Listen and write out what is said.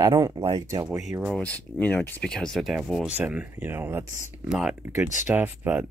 I don't like devil heroes, you know, just because they're devils and, you know, that's not good stuff, but